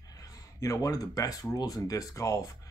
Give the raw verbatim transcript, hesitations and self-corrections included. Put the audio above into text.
You know, one of the best rules in disc golf.